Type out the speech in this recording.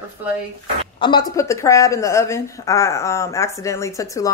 Flakes. I'm about to put the crab in the oven. I accidentally took too long.